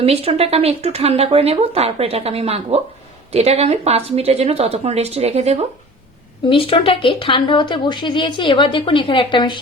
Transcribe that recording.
মিশ্রণটাকে আমি একটু ঠান্ডা করে নেব, তারপর এটাকে আমি মাখবো। তো এটাকে আমি 5 মিনিটের জন্য ততক্ষণ রেস্টে রেখে দেবো। মিশ্রণটাকে ঠান্ডা হতে বসিয়ে দিয়েছি। এবার দেখুন এখানে একটা আমি